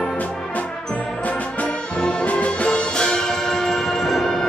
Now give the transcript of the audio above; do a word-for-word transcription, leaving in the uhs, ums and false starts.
(no speech)